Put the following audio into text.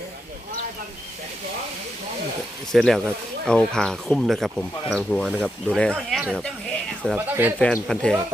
เสร็จแล้วก็เอาผ้าคลุมนะครับ ผมหางหัวนะครับ ดูแลนะครับ สำหรับแฟนๆพันธุ์แท้